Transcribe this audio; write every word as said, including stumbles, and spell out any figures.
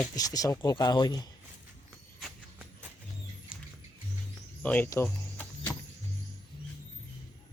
Tistisan kong kahoy. Oh, ito.